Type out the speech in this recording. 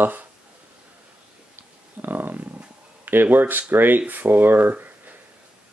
It works great for